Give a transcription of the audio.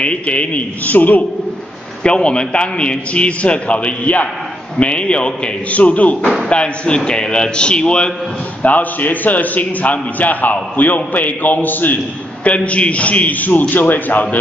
没给你速度，跟我们当年基测考的一样，没有给速度，但是给了气温。然后学测心肠比较好，不用背公式，根据叙述就会晓得。